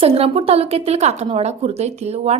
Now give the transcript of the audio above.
संग्रामपूर तालुक्यातील काकणवाडा खुर्द येथील वार्ड.